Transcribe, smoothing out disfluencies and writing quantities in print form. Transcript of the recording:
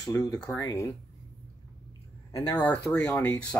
Slew the crane. And there are three on each side.